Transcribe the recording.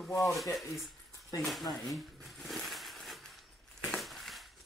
A while to get these things made.